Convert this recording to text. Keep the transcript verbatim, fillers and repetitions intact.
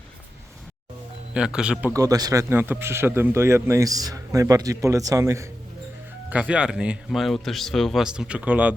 Jako że pogoda średnia, to przyszedłem do jednej z najbardziej polecanych kawiarni. Mają też swoją własną czekoladę.